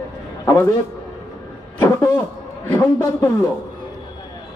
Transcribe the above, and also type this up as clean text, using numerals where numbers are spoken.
আমাদের ছোট সন্তান তুল্য।